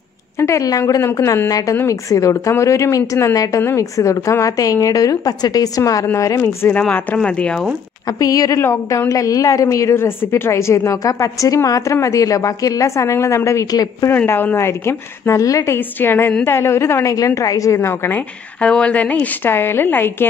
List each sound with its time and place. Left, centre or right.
0.4 s a woman's voice: left
7.2 s speech: centre
8.2 s a woman's voice: left
14.1 s a woman's voice: left
18.6 s a woman's voice: centre